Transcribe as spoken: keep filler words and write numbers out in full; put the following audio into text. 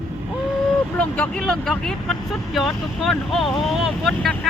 โอ้ลงจอกอิดลงจอกอิดมันสุดยอดทุกคน โอ้โหฝนกะ